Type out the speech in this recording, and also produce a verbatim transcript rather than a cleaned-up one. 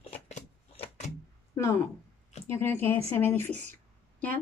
No, yo creo que se ve difícil, ¿ya?